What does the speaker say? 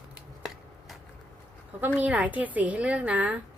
เขาก็มีหลายเฉดสีให้เลือกนะ